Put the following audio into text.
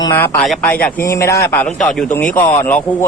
มาป๋าจะไปจากที่นี่ไม่ได้ป๋าต้องจอดอยู่ตรงนี้ก่อนรอคู่